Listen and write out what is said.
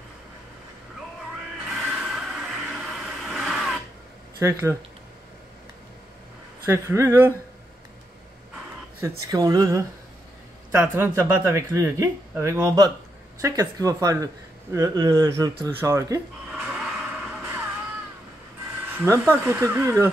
Check là. Check lui là. Ce petit con là, là. T'es en train de se battre avec lui, ok? Avec mon bot. Check qu'est-ce qu'il va faire le jeu de tricheur, ok? Je suis même pas à côté de lui là.